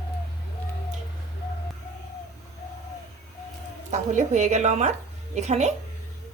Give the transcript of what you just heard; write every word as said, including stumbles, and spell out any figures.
তাহলে হয়ে গেল আমার এখানে।